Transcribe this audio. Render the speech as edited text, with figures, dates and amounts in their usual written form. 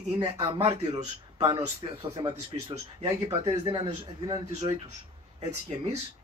Είναι αμάρτυρος πάνω στο θέμα της πίστος. Οι Άγιοι Πατέρες δίνανε τη ζωή τους. Έτσι και εμείς.